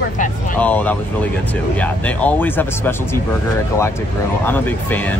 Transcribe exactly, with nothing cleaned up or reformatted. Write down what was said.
Fest one. Oh, that was really good too. Yeah, they always have a specialty burger at Galactic Grill. I'm a big fan.